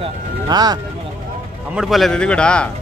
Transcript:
అమ్ముడు పోలేదు ఇది కూడా.